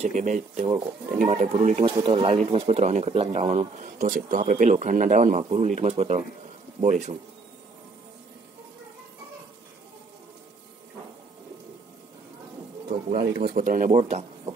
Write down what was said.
છે કે બે તે ઓળખો. તેની માટે ભૂરું લિટમસ પત્ર, લાલ લિટમસ પત્ર અને કેટલાક દ્રાવણો જોશે. તો આપણે પેલો ખાંડના દ્રાવણમાં ભૂરું લિટમસ પત્ર બોળીશું. તો ભૂરા લિટમસ પત્રને બોળતા.